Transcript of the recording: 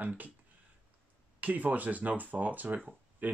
And Keyforge, there's no thought to it.